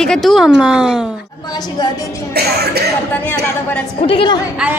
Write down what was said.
का तू अम्मा? मगाशी गर्दी होती, करता नाही आला आता बऱ्याच. कुठे गेला?